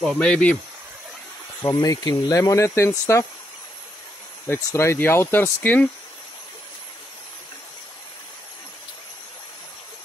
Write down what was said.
Or maybe from making lemonade and stuff. Let's try the outer skin.